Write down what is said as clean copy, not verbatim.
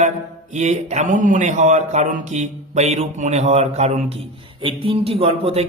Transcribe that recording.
এমন মনে হওয়ার কারণ কি বা এরূপ মনে হওয়ার কারণ কি? এই তিনটি গল্প থেকে।